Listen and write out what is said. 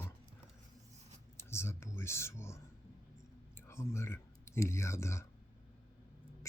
Zabłysło. Homer, Iliada.